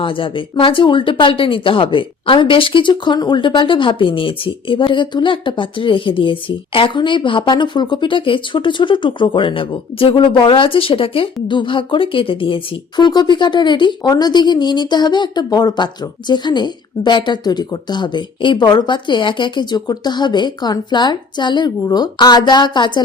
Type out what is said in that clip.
যাবে। মাঝে উল্টে পাল্টে নিতে হবে। আমি বেশ কিছুক্ষণ উল্টে পাল্টে ভাপিয়ে নিয়েছি। এবার এটাকে তুলে একটা পাত্রে রেখে দিয়েছি। এখন এই ভাপানো ফুলকপিটাকে ছোট ছোট টুকরো করে নেব। যেগুলো বড় আছে সেটাকে দুভাগ করে কেটে দিয়েছি। ফুলকপি কাটা রেডি। অন্যদিকে নিয়ে নিতে হবে একটা বড় পাত্র, যেখানে ব্যাটার তৈরি করতে হবে। এই বড় পাত্রে একে একে যোগ করতে হবে কর্নফ্লাওয়ার, চালের গুঁড়ো, আদা, কাঁচা।